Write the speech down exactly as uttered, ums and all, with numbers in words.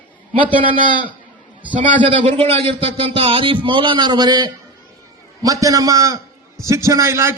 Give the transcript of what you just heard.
ಮತ್ತು ನನ್ನ ಸಮಾಜದ ಗುರುಗಳಾಗಿರ್ತಕ್ಕಂಥ ಆರೀಫ್ ಮೌಲಾನಾರವರೇ, ಮತ್ತೆ ನಮ್ಮ ಶಿಕ್ಷಣ ಇಲಾಖೆ.